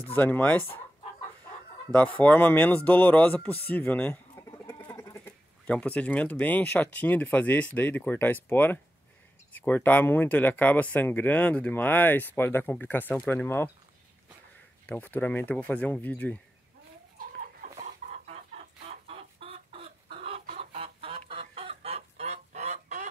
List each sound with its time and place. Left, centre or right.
0.1 s speech: left
1.9 s speech: centre
4.1 s bird: left
4.9 s goat: left
5.2 s speech: centre
14.9 s speech: left